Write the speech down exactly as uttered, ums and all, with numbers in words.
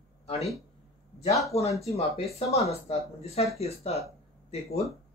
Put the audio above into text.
आणि ज्या कोनांची मापे समान असतात म्हणजे सारखी असतात ते कोन.